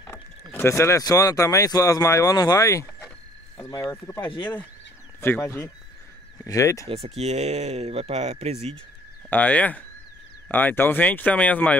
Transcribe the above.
Você seleciona também, as maiores não vai? As maiores ficam pra G, né? Vai pra G. Jeito? Essa aqui vai pra presídio. Ah, é? Ah, então vende também as maiores.